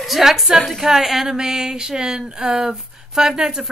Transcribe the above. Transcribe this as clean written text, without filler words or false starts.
Jacksepticeye animation of Five Nights at